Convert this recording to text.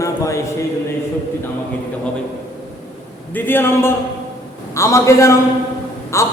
না পাই, সেই জন্য এই শক্তিটা আমাকে দিতে হবে। দ্বিতীয় নম্বর, আমাকে যেন।